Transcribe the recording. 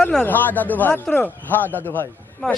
হ্যাঁ দাদু ভাই। মাত্র? হ্যাঁ দাদু ভাই।